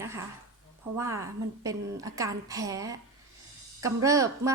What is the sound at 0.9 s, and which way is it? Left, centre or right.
A woman's voice, centre.